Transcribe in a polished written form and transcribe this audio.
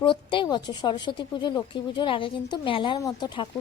প্রত্যেক বছর সরস্বতী পুজো, লক্ষ্মী পুজোর আগে কিন্তু মেলার মতো ঠাকুর।